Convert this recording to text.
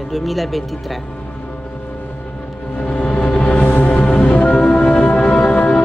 2023.